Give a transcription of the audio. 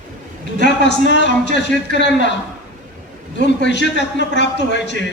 दुधापासनं आमच्या शेतकऱ्यांना दोन पैसे त्यातनं प्राप्त व्हायचे.